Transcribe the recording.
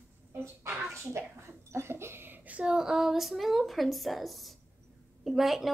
It's actually better. Okay. So, this is my little princess. You might know.